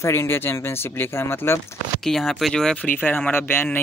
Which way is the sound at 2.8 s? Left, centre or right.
Left.